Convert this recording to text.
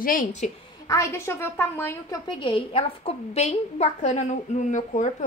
Gente, ai, deixa eu ver o tamanho que eu peguei. Ela ficou bem bacana no meu corpo.